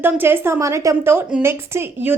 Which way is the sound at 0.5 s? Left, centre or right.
Right.